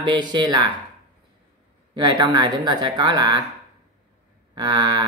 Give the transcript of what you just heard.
ABCL. Như vậy trong này chúng ta sẽ có là.